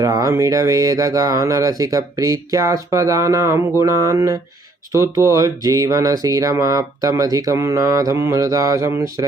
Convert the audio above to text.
ద్రామిడవేదగానరసికప్రీత్యాస్పదానాం గుణాన్ స్తుత్వోజ్జీవనశీలమాప్తమధికం నాథం హృదా.